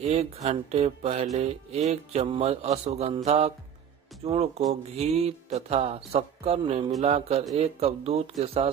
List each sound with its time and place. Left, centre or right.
0.0 s speech: right